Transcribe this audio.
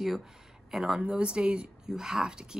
You. And on those days, you have to keep.